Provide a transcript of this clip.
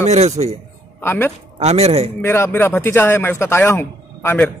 आमिर है सो ये। आमिर? आमिर है। मेरा भतीजा है, मैं उसका ताया हूँ आमिर।